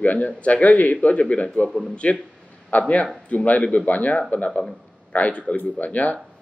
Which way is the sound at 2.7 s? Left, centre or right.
Left.